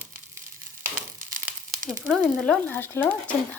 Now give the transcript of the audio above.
ఇప్పుడు ఇందులో లాస్ట్లో.